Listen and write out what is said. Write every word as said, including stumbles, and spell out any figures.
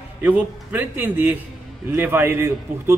Eu vou pretender levar ele por todo